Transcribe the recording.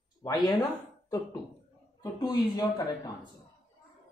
Y है ना, तो 2, तो 2 is your correct answer.